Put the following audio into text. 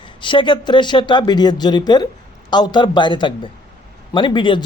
সেক্ষেত্রে সেটা বিডিএস জরিপের আওতার বাইরে থাকবে, মানে বিডিএস।